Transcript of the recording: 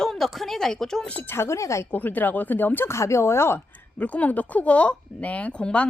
조금 더 큰 애가 있고 조금씩 작은 애가 있고 그러더라고요. 근데 엄청 가벼워요. 물구멍도 크고, 네, 공방.